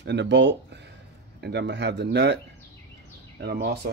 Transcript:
And the bolt, and I'm gonna have the nut, and I'm also